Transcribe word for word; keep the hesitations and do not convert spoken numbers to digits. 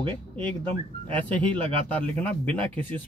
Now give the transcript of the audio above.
एकदम ऐसे ही लगातार लिखना बिना किसी।